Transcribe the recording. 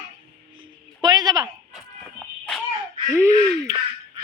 পড়ে যাবা।